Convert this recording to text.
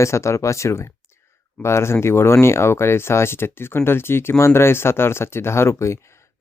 7,500 रुपये. बाजार समिती वडवणी आवक आले 636 क्विंटलची, किमान दर आहे 7,710 रुपये.